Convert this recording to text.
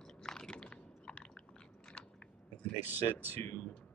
And then they said to